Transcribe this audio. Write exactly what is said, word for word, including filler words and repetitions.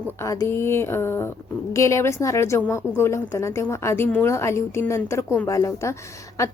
आधी गेल्या वेळेस नारळ जेव्हा उगवला होता ना, तेव्हा आधी मुळं आली होती, नंतर कोंब आला होता.